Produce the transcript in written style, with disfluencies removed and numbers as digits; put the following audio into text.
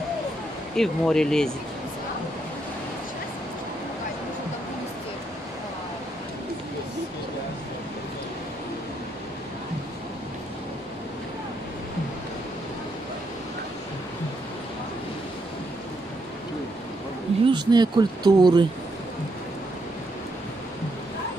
И в море лезет. Южные культуры.